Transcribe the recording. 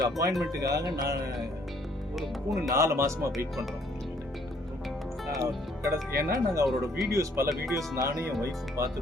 அப்பாயின்மெண்ட்டுக்காக நான் ஒரு 3-4 மாசமா வெயிட் பண்றோம். ஏன்னா நாங்கள் அவரோட வீடியோஸ், பல வீடியோஸ் நானும் என் ஒய்ஃபும் பார்த்து.